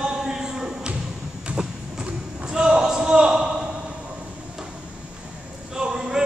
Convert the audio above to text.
All through your room. Let's go, hustle up. Let's go, room.